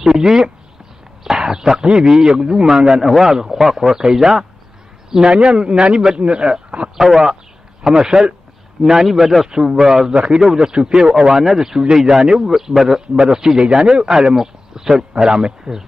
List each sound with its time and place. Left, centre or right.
0.0 s a man's voice: centre
3.1 s a man's voice: centre
5.1 s a man's voice: right; by 9.5 s centre
9.5 s a man's voice: centre
10.1 s a man's voice: right
10.4 s a man's voice: centre